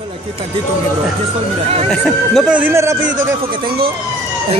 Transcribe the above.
Aquí tantito, mi bro. Aquí estoy, mira. No, pero dime rapidito que es porque tengo.